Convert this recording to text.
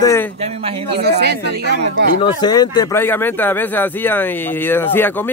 Ya me imagino. Inocente, digamos. Inocente, prácticamente a veces hacían y deshacían conmigo.